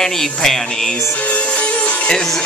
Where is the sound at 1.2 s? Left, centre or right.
Left.